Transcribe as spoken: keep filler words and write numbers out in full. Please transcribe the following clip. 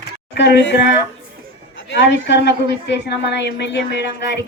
అంబేద్కర్ విగ్రహ ఆవిష్కరణకు విచ్చేసిన మన ఎమ్మెల్యే మేడం గారికి.